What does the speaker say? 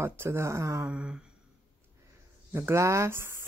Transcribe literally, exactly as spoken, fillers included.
To the um the glass.